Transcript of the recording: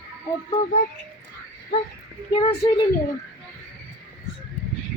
Bak bak bak. Bak, yalan söylemiyorum.